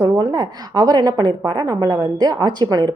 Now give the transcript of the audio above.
சொல்லுவோம்ல, அவர் என்ன பண்ணியிருப்பாரா, நம்மளை வந்து ஆட்சி பண்ணியிருப்பார்.